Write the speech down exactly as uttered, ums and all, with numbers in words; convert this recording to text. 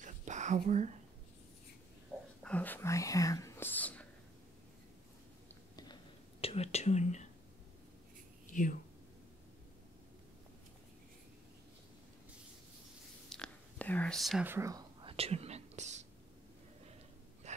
The power of my hands to attune you. There are several attunements that